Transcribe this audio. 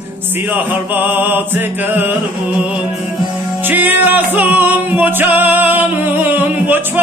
սիրահարված է կռվում, չի ասում ոչ անուն, ոչ։